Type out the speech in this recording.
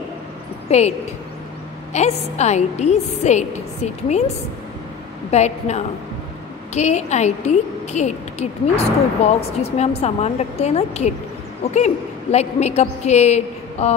Pet. SIT sit, sit means बैठना। KIT kit, kit means कोई box जिसमें हम सामान रखते हैं ना, kit. Okay, like makeup kit,